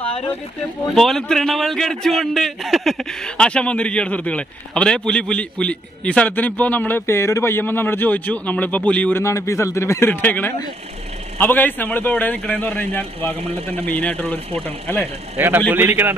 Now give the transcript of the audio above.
പോലെ തൃണവൽക്കരിച്ചുകൊണ്ട് ആശാൻ വന്നിരിക്കുകയാണ് സുഹൃത്തുക്കളെ. അപ്പൊ ദേ പുലി പുലി പുലി. ഈ സ്ഥലത്തിന് ഇപ്പോ നമ്മള് പേരൊരു പയ്യൻ വന്ന് നമ്മളോട് ചോദിച്ചു, നമ്മളിപ്പോ പുലിയൂരെന്നാണ് ഇപ്പൊ ഈ സ്ഥലത്തിന് പേരിട്ടേക്കണേ. അപ്പൊ ഗൈസ് നമ്മളിപ്പോ എവിടെ നിൽക്കണേന്ന് പറഞ്ഞു കഴിഞ്ഞാൽ വാഗമണിലെ തന്നെ മെയിൻ ആയിട്ടുള്ള ഒരു സ്പോട്ടാണ് അല്ലേ?